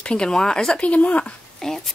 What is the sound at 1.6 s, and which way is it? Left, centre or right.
Speech, centre.